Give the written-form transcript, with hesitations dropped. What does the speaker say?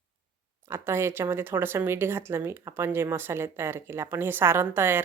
आता याच्यामध्ये थोडंसं मीठ घातलं मी. आपण जे मसाले तयार केले, आपण हे सारण तयार.